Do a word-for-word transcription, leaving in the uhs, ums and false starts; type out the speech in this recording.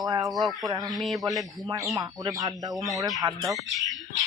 ওয়া করে আমার মেয়ে বলে ঘুমায়, ওমা ওরে ভাত দাও, ওমা ওরে ভাত দাও।